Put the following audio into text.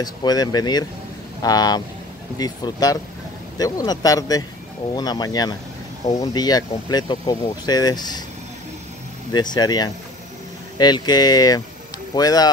Pueden venir a disfrutar de una tarde o una mañana o un día completo como ustedes desearían. El que pueda.